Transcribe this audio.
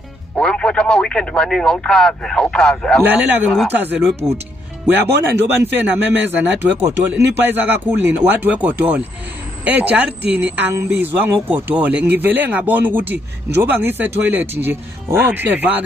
Wemfowethu, ama weekend maningi, awuchaze, awuchaze. Lalela ke, ngikuchazelwe bhuti. Uyabona njengoba nifike namemeza nathi wegodole, nibhayiza kakhulu nina, wathi wegodole. Ejardini angibizwa ngogodole, ngivele ngabona ukuthi njengoba ngise toilet nje, oh clever.